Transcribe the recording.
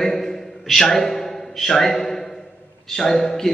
शायद।